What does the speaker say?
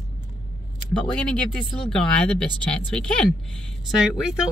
But we're going to give this little guy the best chance we can. So we thought